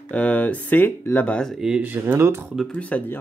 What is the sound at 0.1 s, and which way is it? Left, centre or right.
Speech, centre.